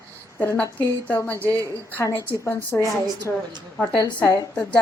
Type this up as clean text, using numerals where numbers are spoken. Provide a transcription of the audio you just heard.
तर नक्की इथं म्हणजे खाण्याची पण सोय आहे, हॉटेल्स आहेत. तर.